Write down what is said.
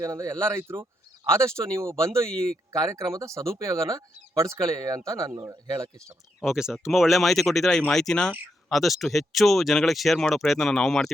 ಏನಂದ್ರೆ, ಎಲ್ಲ ರೈತರು ಆದಷ್ಟು ನೀವು ಬಂದು ಈ ಕಾರ್ಯಕ್ರಮದ ಸದುಪಯೋಗನ ಪಡಿಸ್ಕೊಳ್ಳಿ ಅಂತ ನಾನು ಹೇಳಕ್ಕೆ ಇಷ್ಟಪಡ್ತೀನಿ. ಓಕೆ ಸರ್, ತುಂಬ ಒಳ್ಳೆ ಮಾಹಿತಿ ಕೊಟ್ಟಿದ್ದೀರಾ. ಈ ಮಾಹಿತಿನ ಆದಷ್ಟು ಹೆಚ್ಚು ಜನಗಳಿಗೆ ಶೇರ್ ಮಾಡೋ ಪ್ರಯತ್ನ ನಾವು ಮಾಡ್ತೀವಿ.